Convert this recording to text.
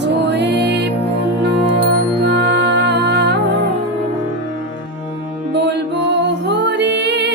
হয়ে পূর্ণ বলবো হরি।